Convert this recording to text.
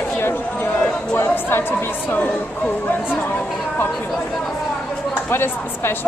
Your work start to be so cool and so popular? What is special?